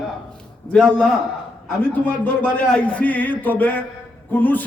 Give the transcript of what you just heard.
যে আল্লাহ, আমি তোমার দরবারে আইছি, তবে কোনো